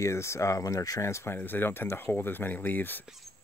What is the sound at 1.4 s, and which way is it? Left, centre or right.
Speech, left.